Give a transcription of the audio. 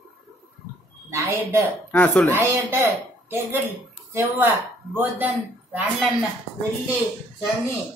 ஞாயிறு. சொல்லு. ஞாயிறு, திங்கள், செவ்வாய், புதன், வியாழன், வெள்ளி, சனி.